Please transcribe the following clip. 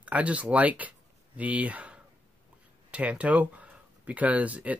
I just like the Tanto because it